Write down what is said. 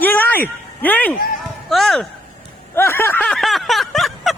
ยิงเลย ยิง เออ